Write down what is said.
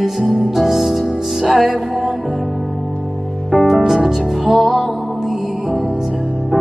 And distance I've wandered to touch upon the ears.